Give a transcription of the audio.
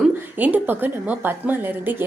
இந்த பக்கம் நம்ம பத்மால இருந்து.